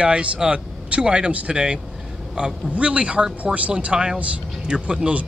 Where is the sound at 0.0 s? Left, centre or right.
Right.